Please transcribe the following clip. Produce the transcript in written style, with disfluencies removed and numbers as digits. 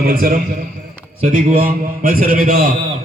മത്സരം ശ്രദ്ധിക്കുക. മത്സരം ഇതാ.